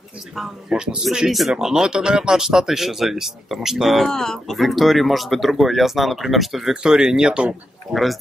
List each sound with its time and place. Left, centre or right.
0.7 s speech: centre
1.5 s speech: centre
4.1 s speech: centre
4.6 s speech: centre
6.7 s speech: centre
7.9 s speech: centre